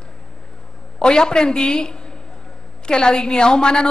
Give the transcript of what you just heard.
Hoy aprendí que la dignidad humana no